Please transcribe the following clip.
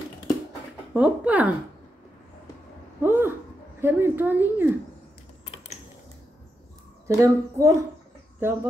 Opa! Oh, arrebentou a linha. Trancou. Então,